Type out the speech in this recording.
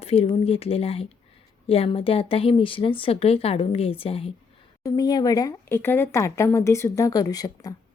फिरवून घेतलेला आहे. यामध्ये आता हे मिश्रण सगळे काढून घ्यायचे आहे. तुम्ही या वड्या एखाद्या ताटामध्ये सुद्धा करू शकता.